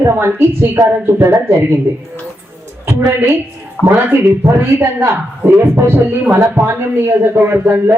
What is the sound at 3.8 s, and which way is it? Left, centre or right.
Speech, left.